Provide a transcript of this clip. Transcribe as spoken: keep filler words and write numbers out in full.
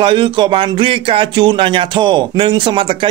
លូវក៏បានរាយការណ៍ជូនអាជ្ញាធរនិងសមត្ថកិច្ច។